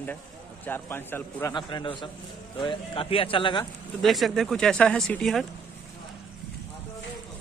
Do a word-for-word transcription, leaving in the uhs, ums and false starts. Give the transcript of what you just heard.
है, चार पाँच साल पुराना फ्रेंड है वो सब, तो काफ़ी अच्छा लगा। तो देख सकते हैं कुछ ऐसा है सिटी हट।